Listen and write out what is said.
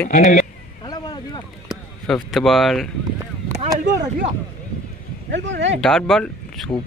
Fifth ball dot ball.